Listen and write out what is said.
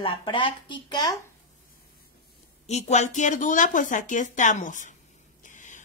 La práctica. Y cualquier duda, pues aquí estamos.